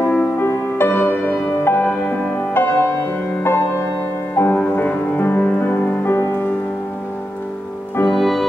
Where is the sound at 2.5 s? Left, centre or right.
Left.